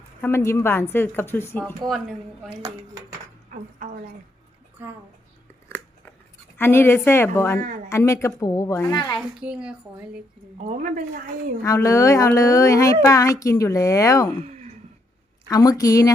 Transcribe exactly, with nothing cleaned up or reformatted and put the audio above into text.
ถ้ามันยิ้มหวานซื้อกับซูชิ ขอก้อนหนึ่งไว้เลย เอาเอาอะไร ข้าว อันนี้เดแซ่บบ่อันอันเม็ดกระปูบ่อัน อะไร เมื่อกี้ไงขอให้เล็กกิน อ๋อไม่เป็นไร เอาเลย เอาเลย ให้ป้าให้กินอยู่แล้ว เอาเมื่อกี้เนี่ย